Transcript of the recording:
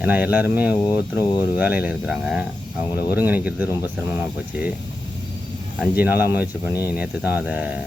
ஏன்னா எல்லாருமே ஒவ்வொருத்தரும் ஒவ்வொரு வேலையில் இருக்கிறாங்க. அவங்கள ஒருங்கிணைக்கிறது ரொம்ப சிரமமாக போச்சு. 5 நாளாக முயற்சி பண்ணி நேற்று தான் அதை.